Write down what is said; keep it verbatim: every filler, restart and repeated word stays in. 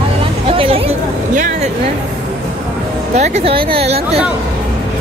Okay, ya, ya. Para que se vayan adelante.